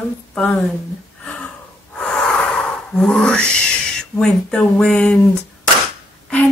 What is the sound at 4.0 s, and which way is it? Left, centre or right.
Speech, centre.